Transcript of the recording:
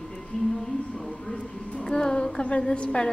Go cover this part.